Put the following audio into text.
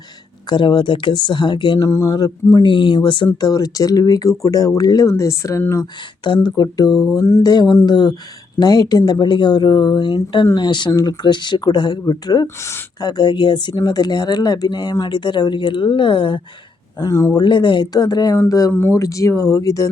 ಕರವಾದ ಕೆಲಸ. ಹಾಗೆ ನಮ್ಮ ರುಕ್ಮಿಣಿ ವಸಂತ್ ಅವರ ಚೆಲುವಿಗೂ ಕೂಡ ಒಳ್ಳೆಯ ಒಂದು ಹೆಸರನ್ನು ತಂದುಕೊಟ್ಟು ಒಂದೇ ಒಂದು ನೈಟಿಂದ ಬೆಳಿಗ್ಗೆ ಅವರು ಇಂಟರ್ನ್ಯಾಷನಲ್ ಕ್ರಶ್ ಕೂಡ ಆಗಿಬಿಟ್ರು. ಹಾಗಾಗಿ ಆ ಸಿನಿಮಾದಲ್ಲಿ ಯಾರೆಲ್ಲ ಅಭಿನಯ ಮಾಡಿದ್ದಾರೆ ಅವರಿಗೆಲ್ಲ ಒಳ್ಳೆಯದೇ ಆಯಿತು. ಆದರೆ ಒಂದು ಮೂರು ಜೀವ ಹೋಗಿದೆ.